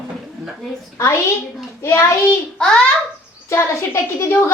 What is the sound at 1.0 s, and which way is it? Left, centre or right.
A woman's voice, left.